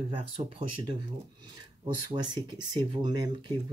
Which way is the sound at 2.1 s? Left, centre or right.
Centre.